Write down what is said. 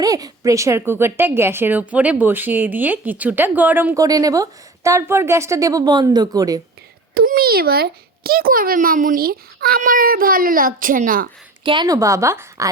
Pressure কুকারটা গ্যাসের ওপরে বসিয়ে দিয়ে কিছুটা গরম করে নেব, তারপর গ্যাসটা দেব বন্ধ করে। তুমি এবার কি করবে মামুনি? আমার আর ভালো লাগছে না। কেন বাবা?